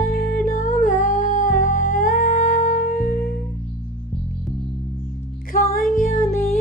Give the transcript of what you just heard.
Nowhere. Calling your name.